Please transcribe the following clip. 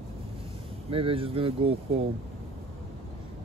Maybe I'm just gonna go home.